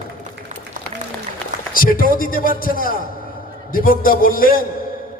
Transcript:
সেটাও দিতে পারছে না। দীপক দা বললেন।